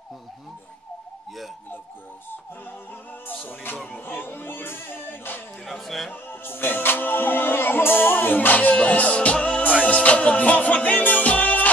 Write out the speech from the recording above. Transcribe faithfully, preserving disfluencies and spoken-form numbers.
Mm-hmm. Yeah. We love girls. It's only normal. You know, you know what I'm saying? What's your name? Yeah, mine's Vice. That's Papa D.